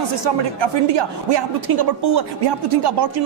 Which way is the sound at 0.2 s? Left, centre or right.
Right.